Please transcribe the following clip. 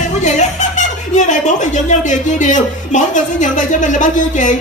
Quý vị. Như vậy bốn vị dẫn nhau đều chia đều, mỗi người sẽ nhận về cho mình là bao nhiêu chị?